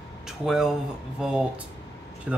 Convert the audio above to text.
12 volt to the